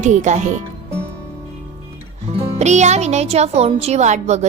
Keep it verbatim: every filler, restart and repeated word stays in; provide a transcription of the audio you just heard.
ठीक आहे. प्रिया विनयच्या फोनची वाट बघत.